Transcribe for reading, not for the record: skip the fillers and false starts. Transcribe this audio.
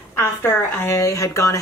After I had gone